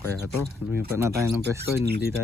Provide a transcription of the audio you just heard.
Kaya to, lumipat na tayo ng pwesto, hindi tayo.